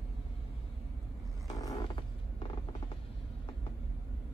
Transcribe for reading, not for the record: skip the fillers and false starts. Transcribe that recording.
(no speech)